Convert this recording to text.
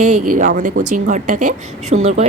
আমাদের কোচিং ঘরটাকে সুন্দর করে।